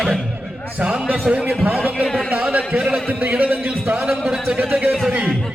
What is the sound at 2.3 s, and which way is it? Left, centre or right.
A man's voice, right.